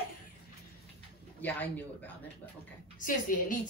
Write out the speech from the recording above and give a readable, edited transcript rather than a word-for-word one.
Yeah, I knew about it, but okay. Seriously, Elite.